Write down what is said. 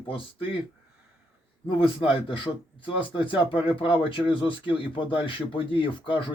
Пости. Ну, ви знаєте, що власне ця переправа через Оскіл і подальші події вкажуть.